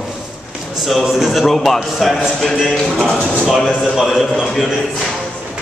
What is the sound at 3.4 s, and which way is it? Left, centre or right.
Speech, centre.